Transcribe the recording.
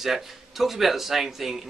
That talks about the same thing.